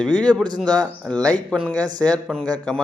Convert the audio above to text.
Video பிடிச்சிருந்தா like பண்ணுங்கள், share பண்ணுங்கள், கமெண்ட்.